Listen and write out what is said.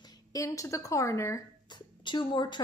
Into the corner, two more.